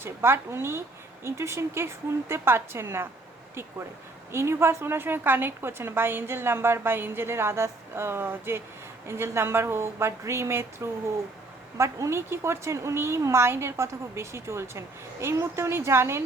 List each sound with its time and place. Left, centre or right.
0.0 s a woman's voice: right